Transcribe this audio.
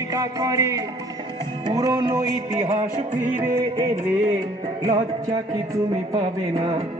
করে পুরনো ইতিহাস ফিরে এলে লজ্জা কি তুমি পাবে না?